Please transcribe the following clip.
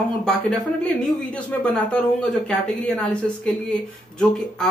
और बाकी definitely new videos में बनाता रहूंगा जो कैटेगरी एनालिसिस के लिए, जो कि।